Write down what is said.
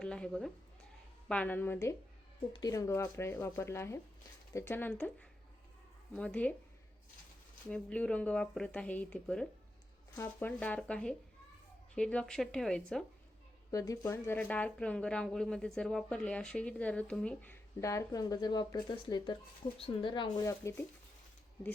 आहे बघा, पानांमध्ये पोपटी रंग वापरला आहे. त्याच्यानंतर मध्ये मी ब्ल्यू रंग वापरत आहे इथे परत, हा पण डार्क आहे, हे लक्षात ठेवायचं. कधी पण जरा डार्क रंग रांगोळीमध्ये जर वापरले, असेही जर तुम्ही डार्क रंग जर वापरत असले तर खूप सुंदर रांगोळी आपली ती.